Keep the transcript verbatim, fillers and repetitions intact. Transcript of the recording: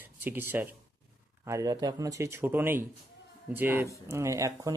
চিকিৎসার। আর এরা তো এখনও সেই ছোটো নেই যে উম, এক্ষুনি।